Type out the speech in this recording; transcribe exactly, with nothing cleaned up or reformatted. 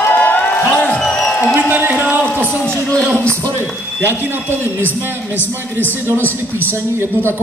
Ale on mi tady hrál, to jsou všechno jeho vzory. Já ti napovím, my jsme, my jsme kdysi donesli píseň, jednu takovou.